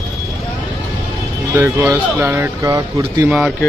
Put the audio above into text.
देखो एस्प्लेनेड का कुर्ती मार्केट।